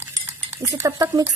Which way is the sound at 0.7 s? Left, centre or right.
Right.